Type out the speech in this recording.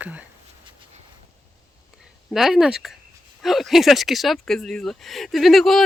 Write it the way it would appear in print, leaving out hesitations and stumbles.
Да, Ігнашка? Ігнашки шапка злізла. Тобі не холодно?